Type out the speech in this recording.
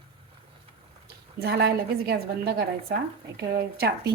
झाला आहे, लगेच गॅस बंद करायचा. एक 4-3.